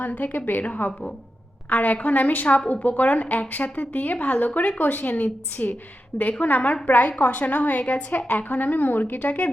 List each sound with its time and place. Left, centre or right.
0.0 s a woman's voice: left
1.7 s a woman's voice: left